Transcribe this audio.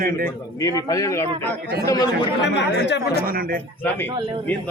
మీ 15 కాడు. స్వామి, నేను.